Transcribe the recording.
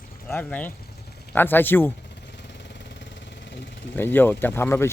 ร้านไหน ร้านสายชิว ไหนเยี่ยวจับทำแล้วไป